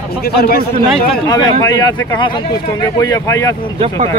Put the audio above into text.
अब FIR से कहाँ संतुष्ट होंगे? कोई FIR से संतुष्ट होता है?